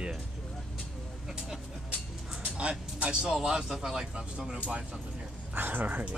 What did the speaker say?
Yeah. I saw a lot of stuff I like, but I'm still going to buy something here. All right.